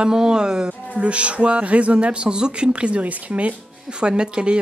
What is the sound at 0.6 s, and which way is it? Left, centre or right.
Speech, right.